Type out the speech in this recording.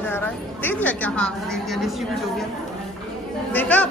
जा रहा है। दे दिया क्या? हाँ दे दिया, डिस्ट्रीब्यूट हो गया। देखा।